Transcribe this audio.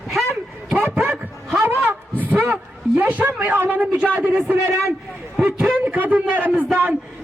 Hem toprak, hava, su, yaşam alanı mücadelesi veren bütün kadınlarımızdan.